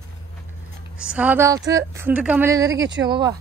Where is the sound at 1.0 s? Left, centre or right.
Centre.